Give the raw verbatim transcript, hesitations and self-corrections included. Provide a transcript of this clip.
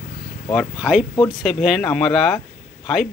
और five point seven हमारा five.